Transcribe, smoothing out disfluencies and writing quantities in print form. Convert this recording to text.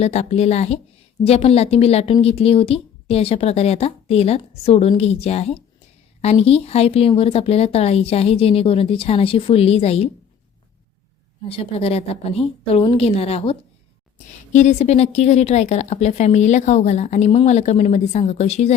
तापलेलं आहे. जे आपण लातिंबी लाटून घेतली होती ते अशा प्रकारे आता तेलात सोडून घ्यायची आहे आणि ही हाय फ्लेमवरच आपल्याला तळायची आहे, जेणेकरून ती छान अशी फुलली जाईल. अशा प्रकारे आता आपण हे तळून घेणार आहोत. ही रेसिपी नक्की घरी ट्राय करा, आपल्या फॅमिलीला खाऊ घाला आणि मग मला कमेंटमध्ये सांगा कशी झाली.